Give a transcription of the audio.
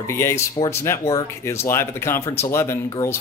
VA Sports Network is live at the Conference 11 Girls.